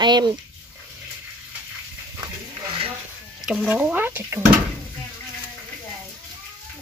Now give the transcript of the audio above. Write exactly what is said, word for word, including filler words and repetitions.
Em trong đó quá trời trời.